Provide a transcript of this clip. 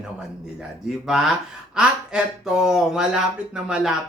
Naman nila, di ba? At eto, malapit na malapit.